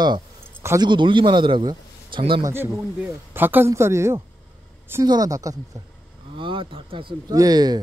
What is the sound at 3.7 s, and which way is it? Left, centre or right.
Speech, right.